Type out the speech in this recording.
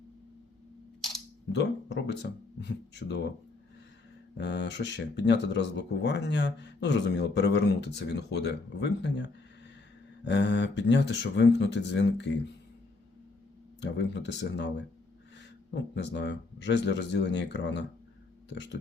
Да, робиться. Чудово. Що ще? Підняти до розблокування. Ну, зрозуміло, перевернути — це він уходить вимкнення. Підняти, щоб вимкнути дзвінки. А вимкнути сигнали. Ну, не знаю. Жест для розділення екрана. Теж тут.